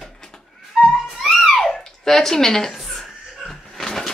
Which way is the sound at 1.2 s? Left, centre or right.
Centre.